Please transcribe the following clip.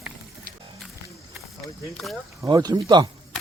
재밌어요? 어, 재밌다.